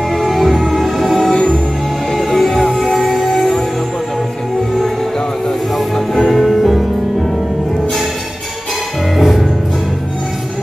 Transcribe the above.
Sí, me vi que dormía. Estaba ahí en la puerta recién. Estaba buscando.